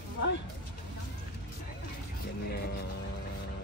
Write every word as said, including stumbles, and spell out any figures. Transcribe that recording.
Mình.